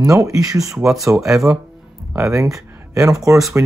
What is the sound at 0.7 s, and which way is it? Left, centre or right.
Speech, centre.